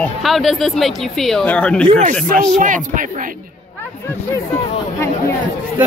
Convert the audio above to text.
How does this make you feel? There are niggers in my swamp. You are so wet, my friend. That's what she said.